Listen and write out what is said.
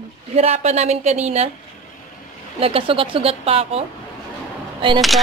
Hirapan namin kanina. Nagkasugat-sugat pa ako. Ayun na siya.